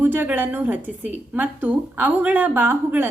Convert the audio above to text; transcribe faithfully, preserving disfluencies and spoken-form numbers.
ಭುಜಗಳನ್ನು ರಚಿಸಿ ಮತ್ತು ಅವುಗಳ ಬಾಹುಗಳನ್ನು.